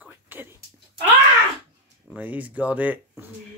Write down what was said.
Quick, get it. Ah! He's got it.